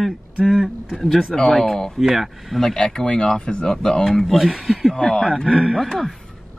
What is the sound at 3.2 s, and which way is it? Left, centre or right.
Speech, left.